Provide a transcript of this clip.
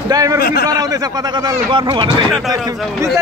Driver पनि डराउँदैछ कता कता गर्नु भनेर।